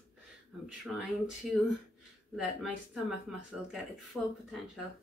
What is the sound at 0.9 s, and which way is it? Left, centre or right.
Speech, centre.